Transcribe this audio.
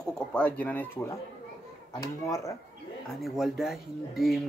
Qophaa'aa jiran jechuudha. Ani immoo har'a ani waldaa hin deemu.